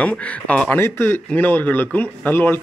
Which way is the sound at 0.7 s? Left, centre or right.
Left.